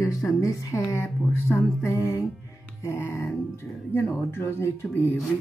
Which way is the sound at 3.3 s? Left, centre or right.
Left.